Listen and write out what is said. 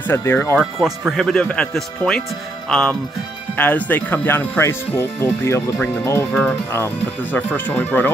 Said they are cost prohibitive at this point. As they come down in price, we'll be able to bring them over. But this is our first one we brought